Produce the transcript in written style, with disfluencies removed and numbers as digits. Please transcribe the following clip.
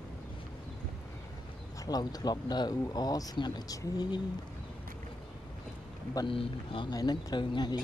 ផ្លូវធ្លាប់ដើរអ៊ូអរស្ងាត់ឲ្យឈីបិណ្ឌថ្ងៃហ្នឹងត្រូវថ្ងៃ។